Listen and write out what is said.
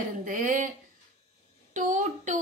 இருந்து 2 to.